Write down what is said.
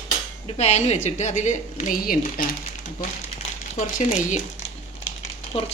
ഒരു പാൻ വെച്ചിട്ട് അതിൽ നെയ്യുണ്ട് കേട്ടോ. അപ്പോൾ കുറച്ച് നെയ്യ്.